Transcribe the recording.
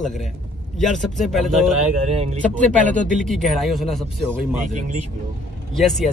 लग रहे हैं यार। सबसे पहले तो दिल की गहराइयों से ना सबसे हो गई माजरत। English bro. Yes.